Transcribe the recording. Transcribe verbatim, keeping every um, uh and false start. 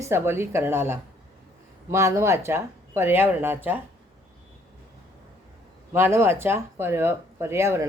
सबलीकरणाला मानवाच्या पर्यावरणाच्या मानवाच्या पर पर्यावरणा.